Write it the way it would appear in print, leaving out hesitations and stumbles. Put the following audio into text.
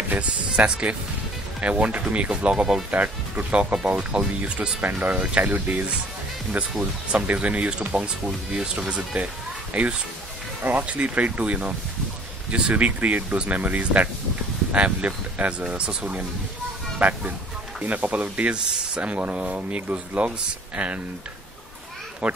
This Sascliff. I wanted to make a vlog about that, to talk about how we used to spend our childhood days in the school. Sometimes when we used to bunk school, we used to visit there. I actually tried to, just recreate those memories that I have lived as a Sassoonian back then. In a couple of days, I'm gonna make those vlogs, and what